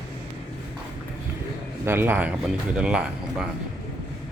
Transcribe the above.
ด้านล่างครับอันนี้คือด้านล่างของบ้าน